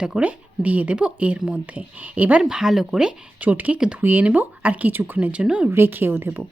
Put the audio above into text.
করে দিয়ে দেব এর মধ্যে। এবার ভালো করে চটকে ধুয়ে নেব আর কিছুক্ষণের জন্য রেখেও দেব।